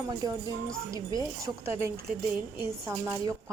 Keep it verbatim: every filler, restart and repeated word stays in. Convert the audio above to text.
Ama gördüğünüz gibi çok da renkli değil. İnsanlar yok.